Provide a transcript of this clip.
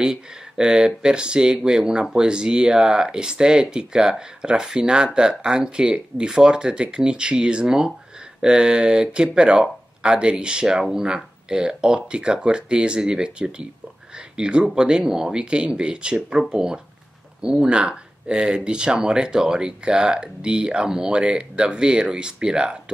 Persegue una poesia estetica, raffinata, anche di forte tecnicismo, che però aderisce a una ottica cortese di vecchio tipo. Il gruppo dei nuovi che invece propone una diciamo retorica di amore davvero ispirato.